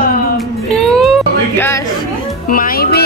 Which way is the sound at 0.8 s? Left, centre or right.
Centre.